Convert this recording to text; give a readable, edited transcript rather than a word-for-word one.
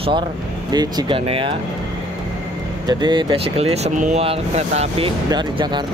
Di Ciganea. Jadi basically semua kereta api dari Jakarta